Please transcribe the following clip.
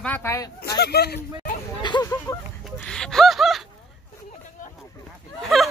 มาไทยไทย